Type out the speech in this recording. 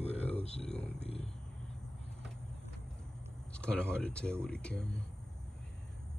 What else is gonna be? It's kind of hard to tell with the camera.